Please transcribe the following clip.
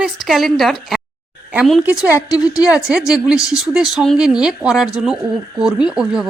Calendar এমন কিছু activity আছে যেগুলি শিশুদের সঙ্গে নিয়ে করার জন্য কর্মী অভিভাবক।